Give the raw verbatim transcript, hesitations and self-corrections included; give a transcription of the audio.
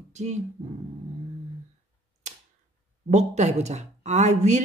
음, 먹다 해보자. I will.